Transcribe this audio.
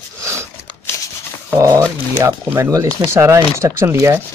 और ये आपको मैनुअल, इसमें सारा इंस्ट्रक्शन दिया है।